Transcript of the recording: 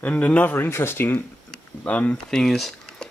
And another interesting thing is,